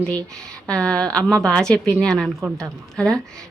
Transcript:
అమ్మ బాగా చెప్పింది అని అనుకుంటాము కదా.